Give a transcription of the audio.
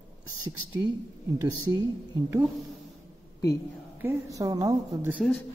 60 into C into P. Okay, so now this is.